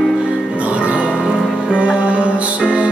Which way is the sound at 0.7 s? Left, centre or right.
Right.